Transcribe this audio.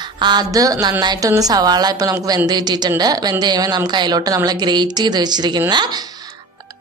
അത് നന്നായിട്ടൊന്ന് സവാള ഇപ്പോൾ നമുക്ക് വെന്ത് കിട്ടിയിട്ടുണ്ട്. വെന്ത് കഴിയുമ്പോൾ നമുക്ക് അതിലോട്ട് നമ്മൾ ഗ്രേറ്റ് ചെയ്ത് വെച്ചിരിക്കുന്ന